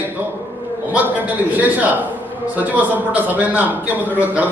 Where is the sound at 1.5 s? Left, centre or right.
Right.